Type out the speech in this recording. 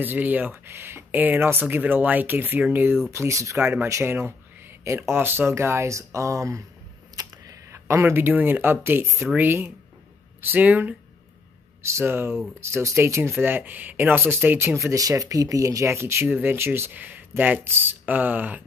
This video, and also give it a like if you're new. Please subscribe to my channel. And also, guys, I'm gonna be doing an update 3 soon, so stay tuned for that. And also stay tuned for the Chef Pee Pee and Jackie Chu adventures. That's